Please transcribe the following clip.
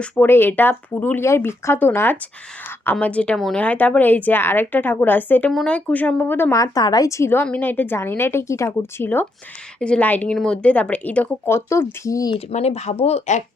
পরে এটা পুরুলিয়ার বিখ্যাত নাচ আমার যেটা মনে হয়। তারপরে এই যে আরেকটা ঠাকুর আসছে, এটা মনে হয় খুব সম্ভবত মা তারাই ছিল, আমি না এটা জানি না এটা কী ঠাকুর ছিল। এই যে লাইটিংয়ের মধ্যে। তারপরে এই দেখো কত ভিড়, মানে ভাবো এক।